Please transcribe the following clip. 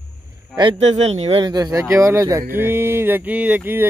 Este es el nivel, entonces hay que llevarlos de aquí, de aquí, de aquí, de